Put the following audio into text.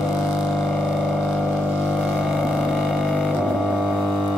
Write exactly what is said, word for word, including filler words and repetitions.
(no speech)